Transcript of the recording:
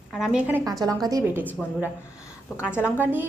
আর আমি এখানে কাঁচা লঙ্কা দিয়ে বেটেছি বন্ধুরা। তো কাঁচা লঙ্কা দিয়ে।